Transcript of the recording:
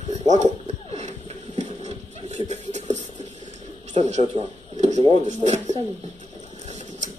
Lako. Jebem te. Šta ti ovo? Možemo ovde, šta?